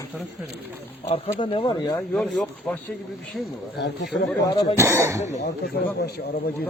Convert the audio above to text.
Arkada ne var ya? Yol yok. Bahçe gibi bir şey mi var? Arka taraf bahçe. Oraya araba girmez oğlum. Arka taraf bahçe, araba gir.